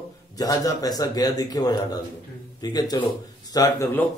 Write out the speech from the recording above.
जहां जहां पैसा गया देखे वहां डाल दो, ठीक है। चलो स्टार्ट कर लो।